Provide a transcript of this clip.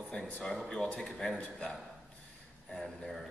Thing. So I hope you all take advantage of that. And there are